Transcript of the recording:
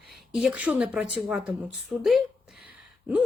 І якщо не працюватимуть суди, ну,